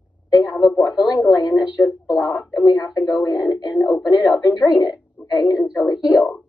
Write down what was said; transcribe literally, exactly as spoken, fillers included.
They have a Bartholin gland that's just blocked, and we have to go in and open it up and drain it, okay, until it heals.